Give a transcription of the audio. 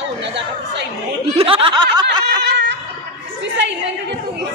Una, dapat si Simon. Si Simon, dito.